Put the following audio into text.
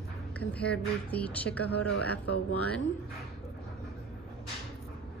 Compared with the Chikuhodo F01.